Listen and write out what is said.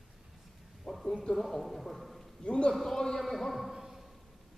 Por un tono aún mejor. Y uno todavía mejor.